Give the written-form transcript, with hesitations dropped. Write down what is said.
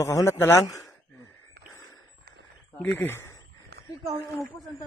Kahunat na lang. Gigi. Ikaw yung umupos ang.